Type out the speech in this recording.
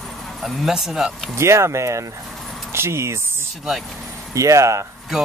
I'm messing up. Yeah, man. Jeez. We should, like... Yeah. Go.